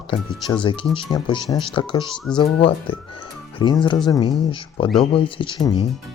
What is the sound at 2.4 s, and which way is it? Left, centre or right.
Speech, centre.